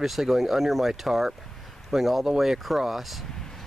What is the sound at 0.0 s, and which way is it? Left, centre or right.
Speech, centre.